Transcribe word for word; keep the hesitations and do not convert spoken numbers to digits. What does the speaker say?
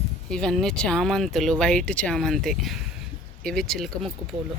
ఇవన్నీ చామంతులు, వైట్ చామంతి. ఇవి చిలకముక్కు పూలు.